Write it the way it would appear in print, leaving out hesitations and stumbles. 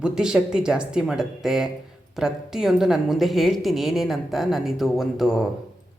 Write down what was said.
ಬುದ್ಧಿಶಕ್ತಿ ಜಾಸ್ತಿ ಮಾಡುತ್ತೆ. ಪ್ರತಿಯೊಂದು ನಾನು ಮುಂದೆ ಹೇಳ್ತೀನಿ ಏನೇನಂತ. ನಾನಿದು ಒಂದು.